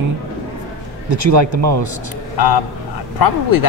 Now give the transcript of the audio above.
That you like the most? Probably.